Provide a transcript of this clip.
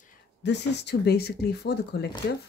This is to basically for the collective.